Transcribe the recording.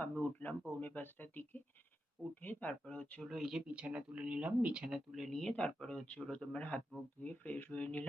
আমি উঠলাম 4:45টার দিকে। উঠে তারপরে হচ্ছে হলো এই যে বিছানা তুলে নিলাম। বিছানা তুলে নিয়ে তারপরে হচ্ছে হলো তোমার হাত মুখ ধুয়ে ফ্রেশ হয়ে নিলাম।